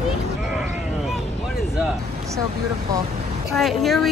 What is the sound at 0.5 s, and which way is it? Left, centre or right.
Sheep, centre.